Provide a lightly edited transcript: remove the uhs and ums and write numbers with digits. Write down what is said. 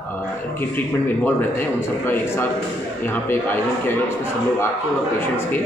की ट्रीटमेंट में इन्वॉल्व रहते हैं, उन सबका एक साथ यहाँ पे एक आयोजन किया गया, उसमें सब लोग आके और पेशेंट्स के।